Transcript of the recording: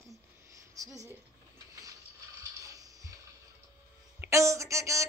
Ska vi se.